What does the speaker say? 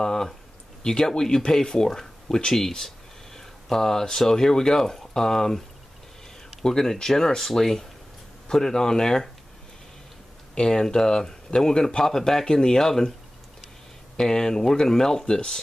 You get what you pay for with cheese. So here we go. We're going to generously put it on there, and then we're going to pop it back in the oven, and we're going to melt this.